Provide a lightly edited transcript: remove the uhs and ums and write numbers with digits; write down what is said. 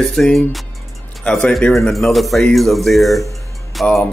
Team. I think they're in another phase of their